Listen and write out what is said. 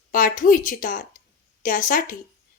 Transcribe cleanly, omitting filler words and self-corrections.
पाठवू इच्छितात त्यासाठी.